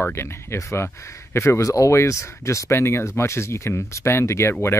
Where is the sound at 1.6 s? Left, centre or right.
Left.